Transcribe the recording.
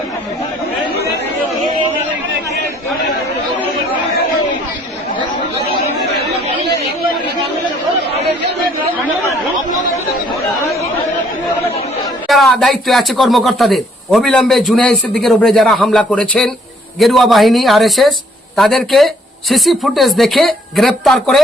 যারা দায়িত্বে আছে কর্মকর্তাদের অবিলম্বে জুনায়েদ সিদ্দিকের উপরে যারা হামলা করেছেন গেরুয়া বাহিনী আরএসএস, তাদেরকে সিসি ফুটেজ দেখে গ্রেপ্তার করে।